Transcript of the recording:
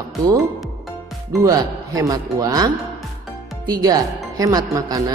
Waktu, 2. Hemat uang, 3. Hemat makanan.